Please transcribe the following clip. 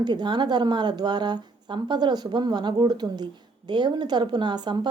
దాన ధర్మాల ద్వారా సంపదలో శుభం వనగూడుతుంది. దేవుని తరపున సంపద.